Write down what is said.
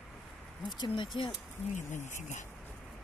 Но в темноте не видно нифига.